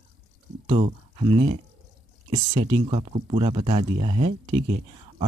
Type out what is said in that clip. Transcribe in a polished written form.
तो हमने इस सेटिंग को आपको पूरा बता दिया है, ठीक है। और।